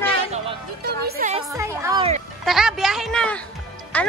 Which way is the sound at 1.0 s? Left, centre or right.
Right.